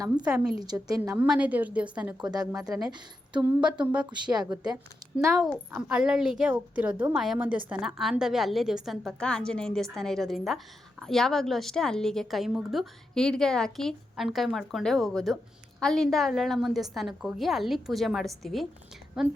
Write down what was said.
ನಮ್ಮ ಫ್ಯಾಮಿಲಿ ಜೊತೆ ನಮ್ಮ ಮನೆ ದೇವ್ರ ದೇವಸ್ಥಾನಕ್ಕೆ ಹೋದಾಗ ಮಾತ್ರನೇ ತುಂಬ ತುಂಬ ಖುಷಿಯಾಗುತ್ತೆ. ನಾವು ಹಳ್ಳಳ್ಳಿಗೆ ಹೋಗ್ತಿರೋದು ಮಾಯಮ್ಮನ ದೇವಸ್ಥಾನ. On the way ಅಲ್ಲೇ ದೇವಸ್ಥಾನದ ಪಕ್ಕ ಆಂಜನೇಯನ ದೇವಸ್ಥಾನ ಇರೋದ್ರಿಂದ ಯಾವಾಗಲೂ ಅಷ್ಟೇ ಅಲ್ಲಿಗೆ ಕೈ ಮುಗಿದು ಈಡ್ಗೆ ಹಾಕಿ ಹಣ್ಕಾಯಿ ಮಾಡಿಕೊಂಡೇ ಹೋಗೋದು. ಅಲ್ಲಿಂದ ಅಳ್ಳಳ್ಳಮ್ಮನ ದೇವಸ್ಥಾನಕ್ಕೆ ಹೋಗಿ ಅಲ್ಲಿ ಪೂಜೆ ಮಾಡಿಸ್ತೀವಿ. ಒಂದು.